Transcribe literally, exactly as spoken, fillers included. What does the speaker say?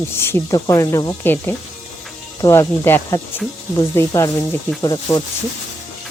সিদ্ধ করে নেব কেটে। তো আমি দেখাচ্ছি, বুঝতেই পারবেন যে কী করে করছি।